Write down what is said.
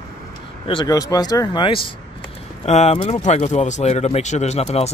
There's a Ghostbuster. Nice. And then we'll probably go through all this later to make sure there's nothing else.